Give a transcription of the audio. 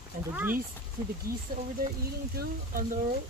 And the geese, see the geese over there eating too on the road?